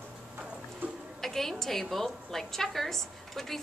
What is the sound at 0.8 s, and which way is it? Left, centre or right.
Music, right.